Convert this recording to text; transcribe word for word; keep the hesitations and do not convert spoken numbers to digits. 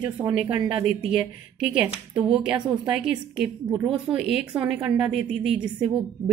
जो सोने का अंडा देती है, ठीक है। तो वो क्या सोचता है कि इसके रोज तो एक सोने का अंडा देती थी जिससे वो।